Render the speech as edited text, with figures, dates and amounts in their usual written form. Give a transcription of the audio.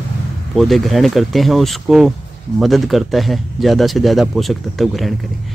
पौधे ग्रहण करते हैं उसको मदद करता है ज़्यादा से ज़्यादा पोषक तत्व ग्रहण करें।